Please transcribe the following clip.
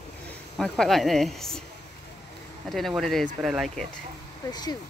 I quite like this. I don't know what it is, but I like it. For shoes.